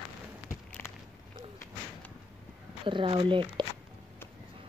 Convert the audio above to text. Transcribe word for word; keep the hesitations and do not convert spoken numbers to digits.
Rowlatt.